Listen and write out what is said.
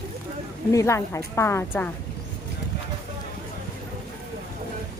อันนี้ร้านขายปลาจ้ะ